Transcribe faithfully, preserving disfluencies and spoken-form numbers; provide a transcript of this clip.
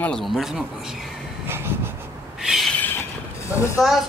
A los bomberos, no. ¿Dónde estás?